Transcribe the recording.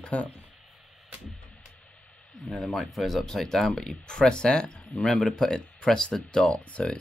Put. I know the microphone's upside down, but you press it. Remember to press the dot so it